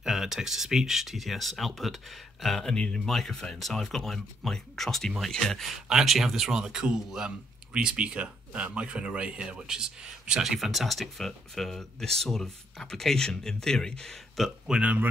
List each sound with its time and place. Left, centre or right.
0.0 s speech: centre
5.7 s speech: centre
10.4 s speech: centre
14.4 s speech: centre
14.8 s speech: right